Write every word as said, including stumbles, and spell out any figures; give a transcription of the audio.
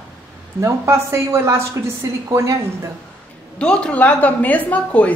Não passei o elástico de silicone ainda. Do outro lado, a mesma coisa.